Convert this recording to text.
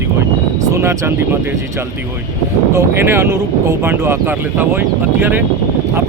હોય, સોના ચાંદીમાં તેજી ચાલતી હોય, તો એને અનુરૂપ કૌભાંડો આકાર લેતા હોય. અત્યારે.